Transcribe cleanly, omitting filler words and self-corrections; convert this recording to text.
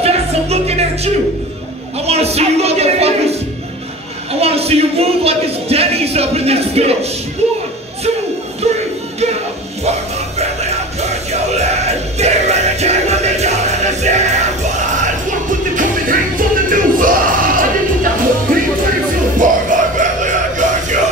Yes, I'm looking at you. I want to see you motherfuckers. I want to see you move like it's Denny's up in this bitch. 1, 2, 3, go! For my family, I curse your land. They ready when they don't understand what. Walk with the coming hang from the new. I didn't put that whole. For my family, I curse your